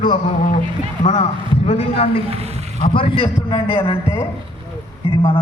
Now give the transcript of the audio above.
మన శివలింగాన్ని అపరిచేస్తుండండి అని అంటే ఇది మన.